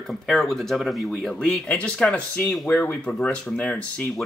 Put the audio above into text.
Compare it with the WWE Elite, and just kind of see where we progress from there and see what